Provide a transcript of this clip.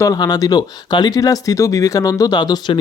দল হানা দিল কালীটিলা স্থিত বিবেকানন্দ দ্বাদশ শ্রেণী।